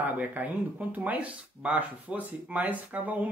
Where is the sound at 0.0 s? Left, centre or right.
Right.